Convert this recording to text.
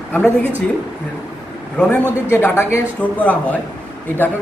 আমরা দেখেছি রমের মধ্যে যে ডাটাকে স্টোর করা হয়, এই ডাটার।